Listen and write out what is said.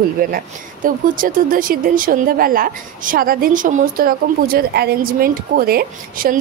ভুলবে না। তো ভূত চতুর্দশীর দিন সন্ধ্যাবেলা সারাদিন সমস্ত রকম পুজোর অ্যারেঞ্জমেন্ট করে সন্ধ্যা।